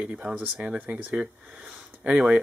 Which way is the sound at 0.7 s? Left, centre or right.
Right.